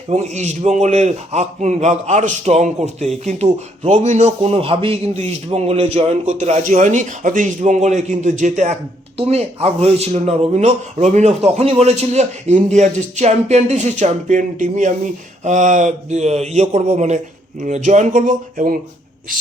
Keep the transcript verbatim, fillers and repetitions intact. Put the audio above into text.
এবং ইস্টবেঙ্গলের আক্রমণ ভাগ আরও স্ট্রং করতে। কিন্তু রবিনহো কোনোভাবেই কিন্তু ইস্টবেঙ্গলে জয়েন করতে রাজি হয়নি, অর্থাৎ ইস্টবেঙ্গলে কিন্তু যেতে একদমই আগ্রহী ছিল না রবিনহো। রবিনহো তখনই বলেছিল যে ইন্ডিয়ার যে চ্যাম্পিয়ন টিম, সেই চ্যাম্পিয়ন টিমই আমি ইয়ে করবো, মানে জয়েন করব এবং।